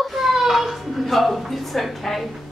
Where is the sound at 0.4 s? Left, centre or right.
Centre.